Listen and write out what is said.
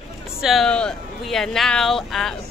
So we are now at